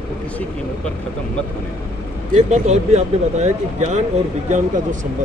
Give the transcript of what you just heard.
वो किसी कीमत पर ख़त्म मत होने दें। एक बात और भी आपने बताया कि ज्ञान और विज्ञान का जो संबंध।